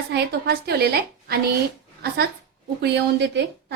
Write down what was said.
आहे तो फास्ट ठेवलेला आहे आणि असाच उकळी येऊन देते.